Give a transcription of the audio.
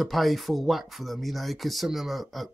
To pay full whack for them, you know, because some of them are